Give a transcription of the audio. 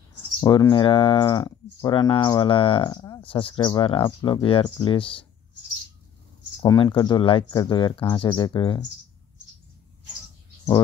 और मेरा पुराना वाला सब्सक्राइबर आप लोग यार प्लीज़ कमेंट कर दो, लाइक कर दो यार, कहाँ से देख रहे हो। और।